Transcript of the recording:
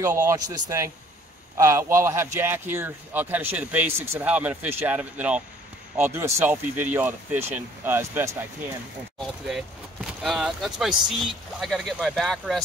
Go launch this thing. While I have Jack here, I'll kind of show you the basics of how I'm going to fish out of it. Then I'll do a selfie video of the fishing as best I can all today. That's my seat. I got to get my backrest.